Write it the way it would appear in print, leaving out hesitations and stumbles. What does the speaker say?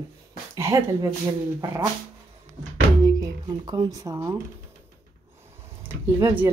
هذا الباب ديال برا يعني كيكون comme ça. الباب ديال.